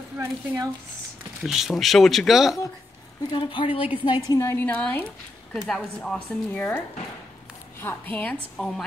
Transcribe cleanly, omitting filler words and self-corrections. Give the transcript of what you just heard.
Through anything else? I just want to show what you got. Look, we got a Party Like It's 1999 because that was an awesome year. Hot pants. Oh my.